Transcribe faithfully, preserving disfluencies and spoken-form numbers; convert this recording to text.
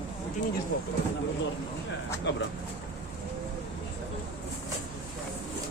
Tu nie idziesz. Dobra.